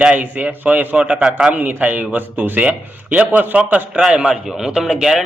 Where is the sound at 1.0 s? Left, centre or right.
Centre.